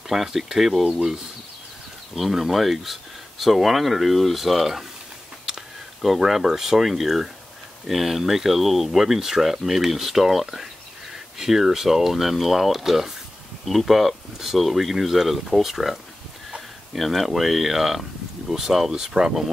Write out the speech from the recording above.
Plastic table with aluminum legs. So what I'm going to do is go grab our sewing gear and make a little webbing strap, maybe install it here or so, and then allow it to loop up so that we can use that as a pull strap. And that way we'll solve this problem.